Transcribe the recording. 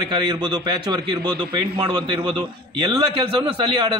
ಇರ್ಬೋದು, patch work ಇರ್ಬೋದು, paint ಮಾಡುವಂತ ಇರ್ಬೋದು, ಎಲ್ಲ ಕೆಲಸವನ್ನು ಸ್ಥಳೀಯ.